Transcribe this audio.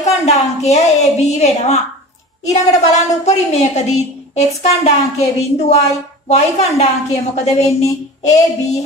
ඛණ්ඩාංකය AB වෙනවා. ඊළඟට බලන්න උපරිමයකදී x ඛණ්ඩාංකය බිංදුවයි, y ඛණ්ඩාංකය මොකද වෙන්නේ? AB.